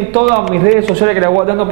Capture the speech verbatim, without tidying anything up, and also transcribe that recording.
En todas mis redes sociales que les voy dando.